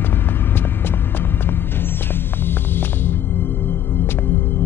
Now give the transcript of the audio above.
(no speech)